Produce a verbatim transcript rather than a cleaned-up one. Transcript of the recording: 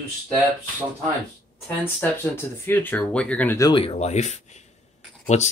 Steps, sometimes ten steps into the future, what you're gonna do with your life. What's